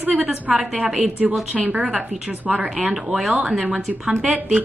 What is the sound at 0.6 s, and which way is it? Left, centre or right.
Speech, centre.